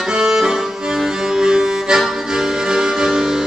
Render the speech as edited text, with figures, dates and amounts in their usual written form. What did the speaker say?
(no speech)